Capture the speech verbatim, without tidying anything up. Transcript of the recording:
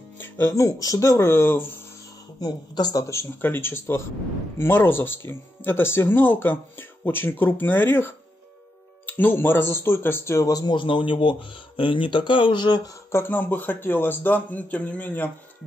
Ну, шедевры ну, в достаточных количествах. Морозовский. Это сигналка, очень крупный орех. Ну, морозостойкость, возможно, у него не такая уже, как нам бы хотелось, да, но тем не менее.